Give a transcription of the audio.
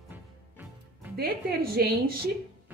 Detergente.